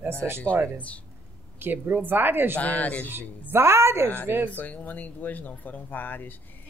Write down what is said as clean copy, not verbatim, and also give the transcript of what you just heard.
Essa história? Vezes. Quebrou várias vezes. Várias vezes. Várias vezes. Não foi uma nem duas, não. Foram várias.